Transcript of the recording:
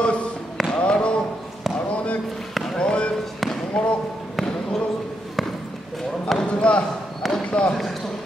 10, 11, 2, 3, 4, 16, 17.